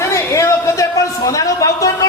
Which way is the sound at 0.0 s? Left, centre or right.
Left.